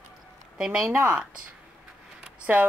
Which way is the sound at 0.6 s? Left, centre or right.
Centre.